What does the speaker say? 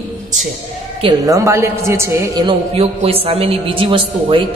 છે કે લંબ આલેખ જે છે એનો ઉપયોગ કોઈ સામેની બીજી વસ્તુ હોય.